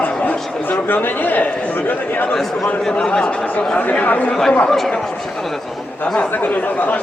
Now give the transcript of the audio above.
Zrobione nie. Zrobione nie, ale Tam jest zagrożone.